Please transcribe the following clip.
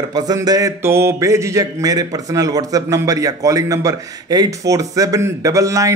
पसंद है तो बेझिझक मेरे personal WhatsApp number या कॉलिंग नंबर 84799।